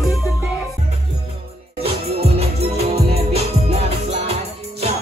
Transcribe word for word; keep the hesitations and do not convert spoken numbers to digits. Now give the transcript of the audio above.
Juju on that juju on that beat. Now slide. Chop.